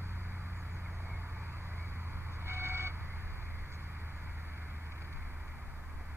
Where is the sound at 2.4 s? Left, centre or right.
Right.